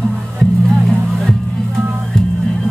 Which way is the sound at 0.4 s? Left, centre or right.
Centre.